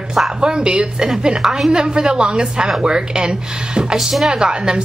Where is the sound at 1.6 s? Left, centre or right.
Right.